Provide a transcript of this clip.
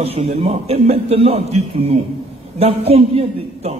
Et maintenant, dites-nous, dans combien de temps?